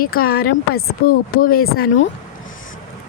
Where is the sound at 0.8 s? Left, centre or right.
Left.